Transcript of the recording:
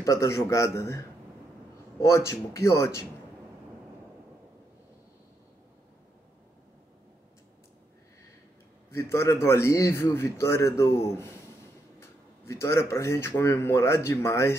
Da jogada, né? Ótimo, que ótimo. Vitória do alívio, vitória pra gente comemorar demais.